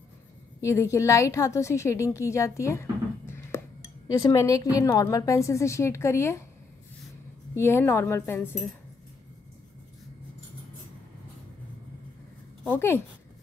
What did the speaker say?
ये देखिए, लाइट हाथों से शेडिंग की जाती है। जैसे मैंने एक ये नॉर्मल पेंसिल से शेड करी है, ये है normal pencil. Okay.